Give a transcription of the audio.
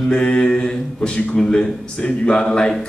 Oshikunle said you are like